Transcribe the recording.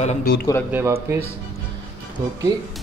हम दूध को रख दें वापस, क्योंकि।